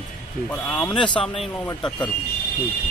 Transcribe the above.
थी और आमने सामने इन लोगों में टक्कर हुई।